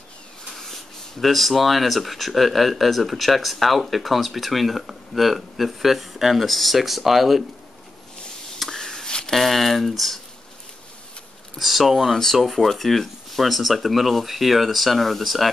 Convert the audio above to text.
This line, as it projects out, it comes between the fifth and the sixth eyelet, and so on and so forth. You, for instance, like the middle of here, the center of this